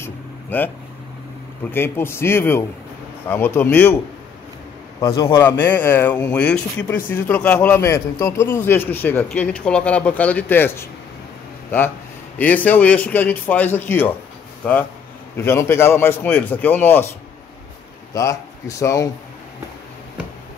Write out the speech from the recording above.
Né? Porque é impossível a Motomil fazer um rolamento, um eixo que precise trocar rolamento. Então todos os eixos que chegam aqui a gente coloca na bancada de teste, tá? Esse é o eixo que a gente faz aqui, ó, tá? Eu já não pegava mais com ele, isso aqui é o nosso, tá? Que são